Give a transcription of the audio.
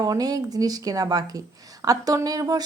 অনেক জিনিস কেনা বাকি। আত্মনির্ভর।